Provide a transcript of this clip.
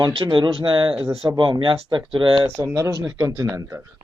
Łączymy różne ze sobą miasta, które są na różnych kontynentach.